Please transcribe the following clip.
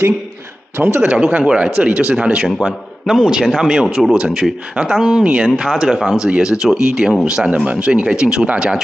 厅。从这个角度看过来，这里就是它的玄关。那目前它没有做落成区，然后当年它这个房子也是做1.5扇的门，所以你可以进出大家。